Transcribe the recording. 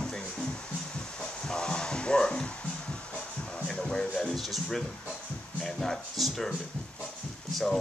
Work in a way that is just rhythm and not disturb it. So.